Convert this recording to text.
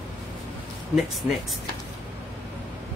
Next, next.